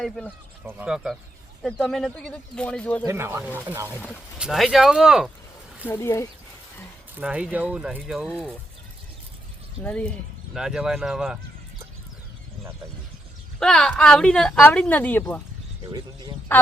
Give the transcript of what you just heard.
પેલા. ચોક્કસ. તે તમે નતું કીધું કે પોણી જોવો છે? નહીં જાવું. નદી આવી. નહીં જવું, નહીં જવું. નદી આવી. ના જવાય નાવા. પણ આવડી જ નદી એ પણ. એવડી.